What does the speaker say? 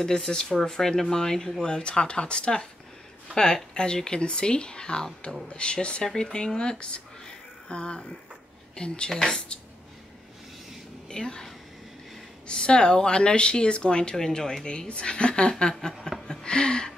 This is for a friend of mine who loves hot, hot stuff. But as you can see how delicious everything looks. And just, yeah. So I know she is going to enjoy these.